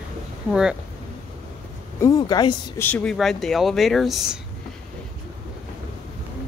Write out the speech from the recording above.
Ooh, guys, should we ride the elevators?